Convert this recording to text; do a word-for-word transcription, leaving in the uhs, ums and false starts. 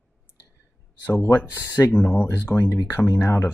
So what signal is going to be coming out of